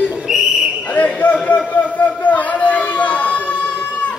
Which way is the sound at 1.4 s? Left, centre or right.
Left.